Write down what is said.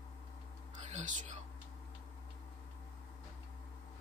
À la sueur.